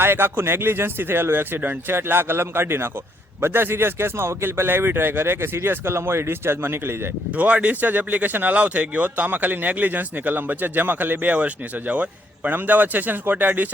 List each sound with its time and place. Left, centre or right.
0.0 s speech: right
7.3 s speech: centre